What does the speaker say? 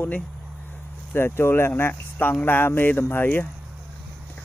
នេះចូលលក្ខណៈស្តង់ដាមេដំរី។